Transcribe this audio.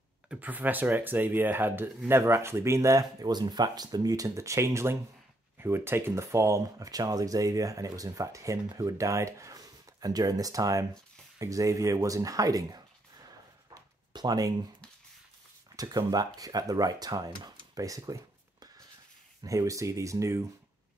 Professor Xavier had never actually been there. It was in fact the mutant, the Changeling, who had taken the form of Charles Xavier, and it was in fact him who had died. And during this time, Xavier was in hiding, planning to come back at the right time, basically. And here we see these new